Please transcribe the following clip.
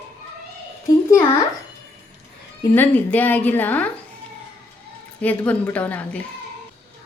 ತಿಂತ್ಯಾ? ಇನ್ನೂ ನಿದ್ದೆ ಆಗಿಲ್ಲ, ಎದ್ದು ಬಂದ್ಬಿಟ್ಟವನ ಆಗಲೇ.